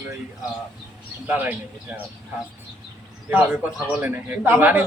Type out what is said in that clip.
দাঁড়ায় নাই, এটা ফার্স্ট এভাবে কথা বলে না। কিন্তু আমরা।